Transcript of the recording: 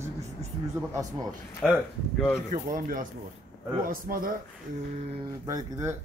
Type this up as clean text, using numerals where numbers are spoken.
Bizim üstümüzde bak asma var. Evet, gördüm. İki kök olan bir asma var. Evet. Bu asma da belki de.